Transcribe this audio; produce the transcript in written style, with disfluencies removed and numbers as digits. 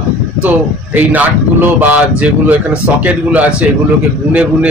তো এই নাটগুলো বা যেগুলো এখানে সকেটগুলো আছে এগুলোকে গুনে গুনে।